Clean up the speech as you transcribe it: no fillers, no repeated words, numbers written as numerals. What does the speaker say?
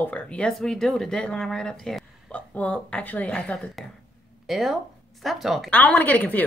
Over. Yes, we do. The deadline right up here. Well, actually, I thought that. Ill? Stop talking. I don't want to get it confused.